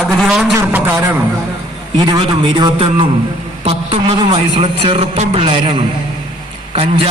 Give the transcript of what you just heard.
പകുതിയോളം ചെറുപ്പക്കാരാണ്. 20ഉം 21ഉം 19ഉം വയസ്സുള്ള ചെറുപ്പം പിള്ളേരാണ്. കഞ്ചാവ്.